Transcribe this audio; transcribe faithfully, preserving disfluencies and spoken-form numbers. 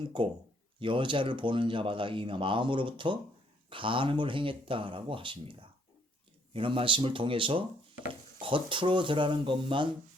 품고 여자를 보는 자마다 이미 마음으로부터 간음을 행했다라고 하십니다. 이런 말씀을 통해서 겉으로 드러나는 것만.